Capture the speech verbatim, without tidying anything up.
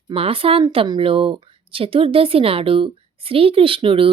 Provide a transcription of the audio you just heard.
మాసాంతంలో చతుర్దశి నాడు శ్రీకృష్ణుడు.